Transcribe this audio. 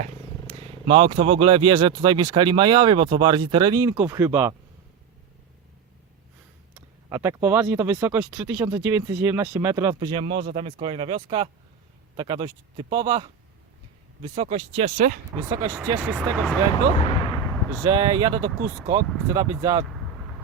Mało kto w ogóle wie, że tutaj mieszkali Majowie, bo to bardziej teren Inków chyba. A tak poważnie to wysokość 3917 metrów nad poziomem morza, tam jest kolejna wioska. Taka dość typowa. Wysokość cieszy. Wysokość cieszy z tego względu, że jadę do Cusco, chcę tam być za